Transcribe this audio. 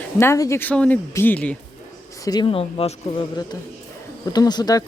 Навіть якщо вони білі, все рівно важко вибрати. Бо тому що.